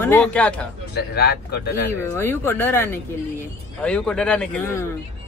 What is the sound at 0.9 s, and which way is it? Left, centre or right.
Speech, left.